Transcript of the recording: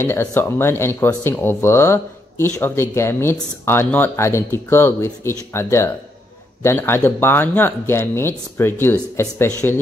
Assortment and crossing over, each of the gametes are not identical with each other. Dan ada banyak gametes produced, especially.